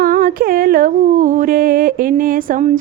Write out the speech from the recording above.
ખેલવું રે, એને સમજ.